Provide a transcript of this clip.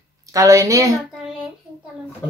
Kalau ini.